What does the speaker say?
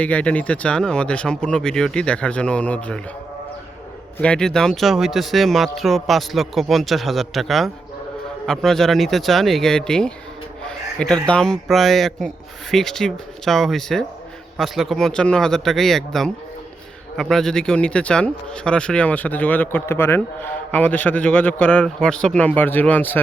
এই গাড়িটা নিতে চান, আমাদের সম্পূর্ণ ভিডিওটি দেখার জন্য অনুরোধ রইল। গাড়িটির দাম চাওয়া হইতেছে মাত্র 5,50,000 টাকা। আপনারা যারা নিতে চান এই গাড়িটি, এটার দাম প্রায় এক ফিক্সডই চাওয়া হয়েছে 5,55,000 টাকাই একদম। আপনারা যদি কেউ নিতে চান, সরাসরি আমার সাথে যোগাযোগ করতে পারেন। আমাদের সাথে যোগাযোগ করার হোয়াটসঅ্যাপ নাম্বার 017।